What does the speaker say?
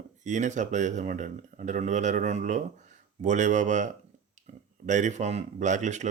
ఈయనే సప్లై చేశారన్నమాట అండి. అంటే 2022లో భోలేబాబా dairy farm black లిస్ట్లో.